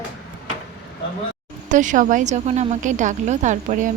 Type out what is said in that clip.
তো সবাই যখন আমাকে ডাকলো, তারপরে আমি।